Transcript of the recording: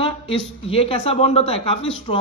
ये कैसा बॉन्ड होता है, काफी स्ट्रॉन्ग।